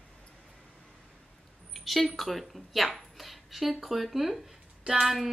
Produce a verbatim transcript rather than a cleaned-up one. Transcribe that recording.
Schildkröten, ja. Schildkröten. Dann